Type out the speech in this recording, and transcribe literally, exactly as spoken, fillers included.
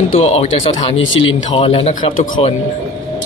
ตัวออกจากสถานีสิรินธรแล้วนะครับทุกคน